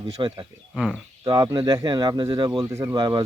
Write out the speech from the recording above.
বিষয় থাকে। তো আপনি দেখেন, আপনি যেটা বলতেছেন বারবার।